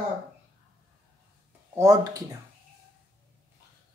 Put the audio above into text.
Odd কিনা।